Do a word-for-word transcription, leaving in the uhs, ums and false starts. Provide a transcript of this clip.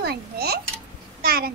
வந்து கரண்ட்.